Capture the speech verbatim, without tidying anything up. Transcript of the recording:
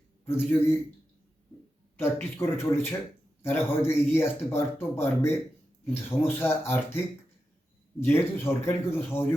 প্রতিযোগী প্র্যাকটিস করে চলেছে, তারা হয়তো এগিয়ে আসতে পারতো, পারবে, কিন্তু সমস্যা আর্থিক। যেহেতু সরকারি কোনো সহযোগিতা।